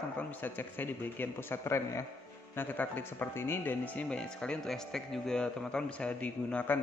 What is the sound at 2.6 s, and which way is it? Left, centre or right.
A man's voice, left.